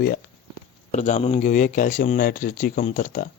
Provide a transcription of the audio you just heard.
तर जाणून घेऊया कॅल्शियम नायट्रेटची कमतरता.